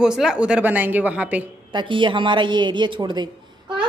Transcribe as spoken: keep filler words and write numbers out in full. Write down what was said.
घोंसला उधर बनाएंगे वहाँ पे, ताकि ये हमारा ये एरिया छोड़ दे।